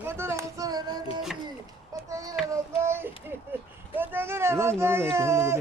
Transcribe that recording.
Katana kosala na nani? Katalina na ngai, Katalina na ngai.